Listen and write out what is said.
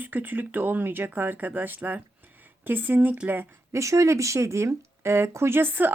Kötülük de olmayacak arkadaşlar. Kesinlikle. Ve şöyle bir şey diyeyim. Kocası